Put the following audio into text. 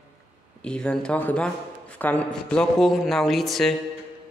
Evento chyba, w bloku na ulicy.